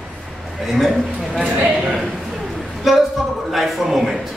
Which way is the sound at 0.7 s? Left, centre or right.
Centre.